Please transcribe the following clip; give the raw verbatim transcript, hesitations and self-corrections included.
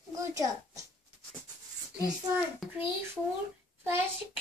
Good job. This one, three, four, five, six.